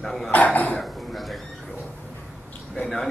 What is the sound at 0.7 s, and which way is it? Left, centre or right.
Cough, centre.